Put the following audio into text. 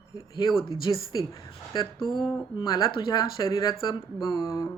हे होतील, झिजतील. तर तू मला तुझ्या शरीराचं.